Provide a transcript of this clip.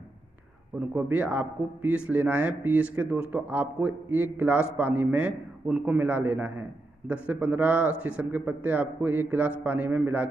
उनको भी आपको पीस लेना है। पीस के दोस्तों आपको एक गिलास पानी में उनको मिला लेना है। 10 से 15 शीशम के पत्ते आपको एक गिलास पानी में मिला।